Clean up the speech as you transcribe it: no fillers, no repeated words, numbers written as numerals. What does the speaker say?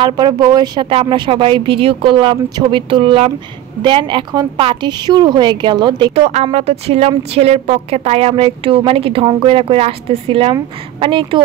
তারপরে বউয়ের সাথে আমরা সবাই ভিডিও করলাম, ছবি তুললাম। দেন এখন পার্টি শুরু হয়ে গেল। তো আমরা তো ছিলাম ছেলের পক্ষে, তাই আমরা একটু মানে কি ঢং করে করে আসতেছিলাম, মানে একটু।